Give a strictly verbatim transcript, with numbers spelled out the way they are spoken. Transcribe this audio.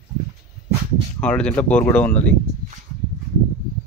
Already దీంట్లో bore కూడా ఉన్నది.